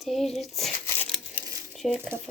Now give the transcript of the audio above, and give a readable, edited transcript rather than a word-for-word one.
Şöyle kafa.